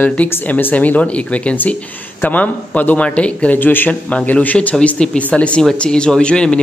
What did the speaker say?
Analytics MSME loan એક vacancy. તમામ પદો માટે ગ્રેજ્યુએશન માંગેલું છે. 26થી 45ની વચ્ચે એજ હોવી જોઈએ.